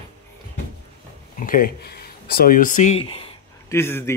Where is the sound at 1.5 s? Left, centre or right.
Left.